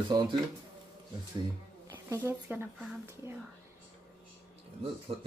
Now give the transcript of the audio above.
This on too? Let's see. I think it's gonna prompt you. It looks